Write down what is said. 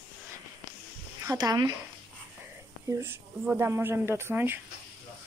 A tam już woda możemy dotknąć.